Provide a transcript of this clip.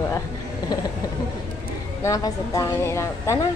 Napa sa tani lang. Tana.